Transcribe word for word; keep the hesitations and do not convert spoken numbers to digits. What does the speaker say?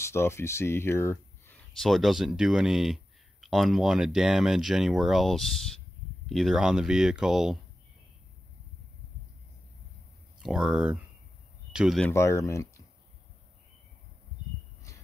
Stuff you see here, so it doesn't do any unwanted damage anywhere else, either on the vehicle or to the environment.